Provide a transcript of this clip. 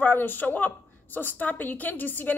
and show up. So stop it. You can't deceive.